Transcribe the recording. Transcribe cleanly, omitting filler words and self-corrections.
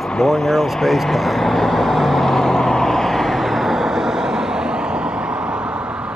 Boeing Aerospace plane.